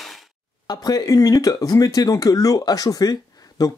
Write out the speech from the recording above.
Après une minute, vous mettez donc l'eau à chauffer. Donc